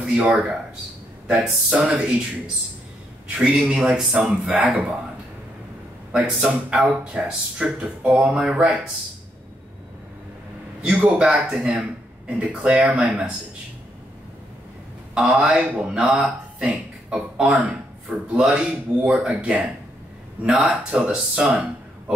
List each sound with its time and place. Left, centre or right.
0.0 s speech: centre
6.1 s speech: centre
10.8 s speech: centre
15.4 s speech: centre